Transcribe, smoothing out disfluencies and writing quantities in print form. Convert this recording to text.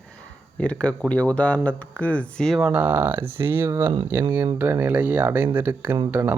இருக்கக்கூடிய, உதாரணத்துக்கு ஜீவன் என்கின்ற நிலையை அடைந்திருக்கின்ற.